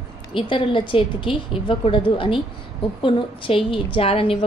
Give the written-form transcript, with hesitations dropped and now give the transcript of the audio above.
ఇతరుల చేతికి ఇవ్వకూడదు అని, ఉప్పును చెయ్యి జారనివ్వ.